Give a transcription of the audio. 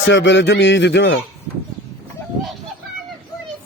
Sebeledim iyiydi değil mi?